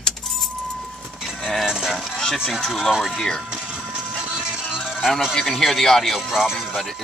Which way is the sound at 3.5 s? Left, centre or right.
Right.